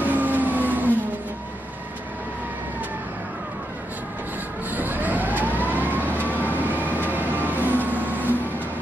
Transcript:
(no speech)